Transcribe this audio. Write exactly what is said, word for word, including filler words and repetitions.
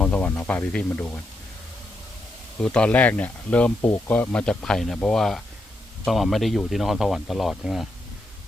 รสวรรค์เอาพาพี่ๆมาดูกัน คือตอนแรกเนี่ย เริ่มปลูกก็มาจากไผ่เนี่ยเพราะว่า ป้าหมาไม่ได้อยู่ที่นครสวรรค์ตลอดใช่ไหม